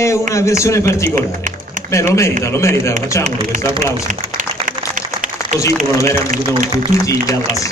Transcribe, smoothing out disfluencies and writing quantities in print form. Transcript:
È una versione particolare. Beh, lo merita, facciamolo questo applauso. Così come lo meritano tutti gli Allas.